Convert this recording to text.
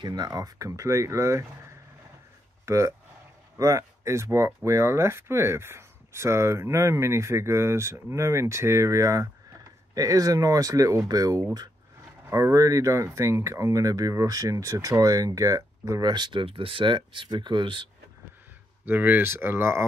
Taking that off completely, but that is what we are left with. So no minifigures, no interior. It is a nice little build. I really don't think I'm going to be rushing to try and get the rest of the sets because there is a lot.